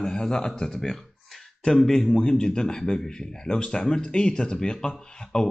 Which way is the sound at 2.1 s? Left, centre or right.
Centre.